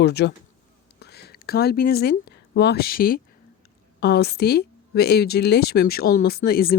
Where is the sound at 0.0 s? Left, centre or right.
Left.